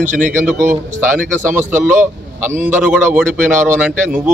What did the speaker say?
నీకెందుకు? స్థానిక సంస్థల్లో అందరూ కూడా ఓడిపోయినారు అని అంటే నువ్వు.